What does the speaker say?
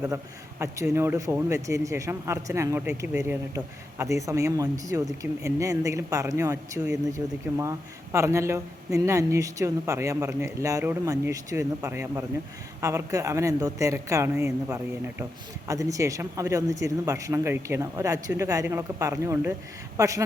അച്ചുവിനോട് phone വെച്ചതിന് ശേഷം അർച്ചന അങ്ങോട്ടേക്ക് വരികയാണ് കേട്ടോ. അതേസമയം മഞ്ജു ചോദിക്കും, എന്നെ എന്തെങ്കിലും പറഞ്ഞോ അച്ചു എന്ന് ചോദിക്കും. ആ പറഞ്ഞല്ലോ, നിന്നെ അന്വേഷിച്ചു എന്ന് പറയാൻ പറഞ്ഞു, എല്ലാവരോടും അന്വേഷിച്ചു എന്ന് പറയാൻ പറഞ്ഞു, അവർക്ക് അവനെന്തോ തിരക്കാണ് എന്ന് പറയുകയാണ് കേട്ടോ. അതിനുശേഷം അവരൊന്നിച്ചിരുന്ന് ഭക്ഷണം കഴിക്കുകയാണ്. ഒരു അച്ചുവിന്റെ കാര്യങ്ങളൊക്കെ പറഞ്ഞുകൊണ്ട് ഭക്ഷണം.